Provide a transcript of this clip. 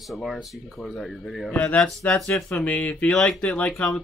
So Lawrence, you can close out your video. Yeah, that's it for me. If you liked it, like, comment.